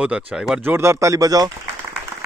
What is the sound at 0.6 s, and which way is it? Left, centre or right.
Speech, right.